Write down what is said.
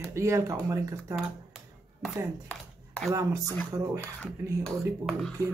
Ciyaalkaa u marin kartaa, ma fahamte? Adaa marsan karo, wax micnihii oo dhib uu keeni.